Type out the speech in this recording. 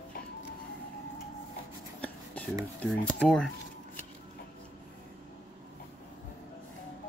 2, 3, 4.